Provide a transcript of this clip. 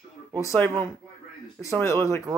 We'll save them. It's somebody that lives like